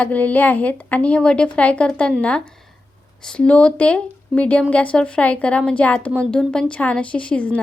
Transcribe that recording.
लागलेले आहेत. आणि हे वडे फ्राय करताना स्लो ते मीडियम गॅसवर फ्राय करा, म्हणजे आतमधून पण छान असे शिजणार.